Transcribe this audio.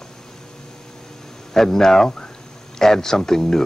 And now, add something new.